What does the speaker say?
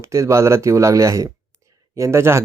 नुकतेच बाजारात येऊ लागले आहे. यंदाच्या.